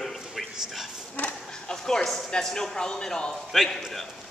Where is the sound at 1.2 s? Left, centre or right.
Left.